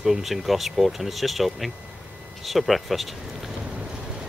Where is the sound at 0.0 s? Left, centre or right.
Centre.